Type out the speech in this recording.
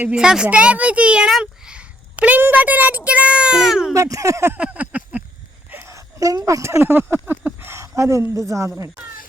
Subscribe ചെയ്യണം, പ്ലിങ് button അടിക്കണം. പ്ലിങ് ബട്ടണോ? അതെന്ത് സാധനം?